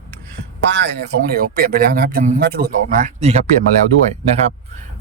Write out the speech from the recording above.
ป้ายเนี่ยของเหลวเปลี่ยนไปแล้วนะครับ ยังน่าจะหลุดออกนะนี่ครับเปลี่ยนมาแล้วด้วยนะครับ